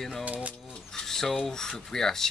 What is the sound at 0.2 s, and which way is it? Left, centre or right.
Speech, right.